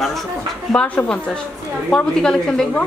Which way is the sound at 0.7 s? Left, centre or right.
Centre.